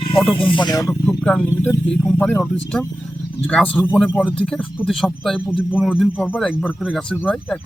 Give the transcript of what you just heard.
Auto company, auto crop care limited, এই কোম্পানির auto star গাছ রোপণের পরে থেকে প্রতি সপ্তাহে প্রতি 15 দিন পর পর একবার করে গাছের গোড়ায় এক